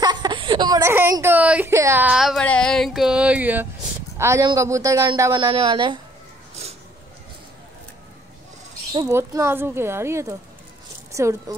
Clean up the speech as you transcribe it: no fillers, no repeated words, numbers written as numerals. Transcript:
Prank हो गया, prank हो गया। आज हम कबूतर का अंडा बनाने वाले हैं। तो बहुत नाजुक है यार ये तो।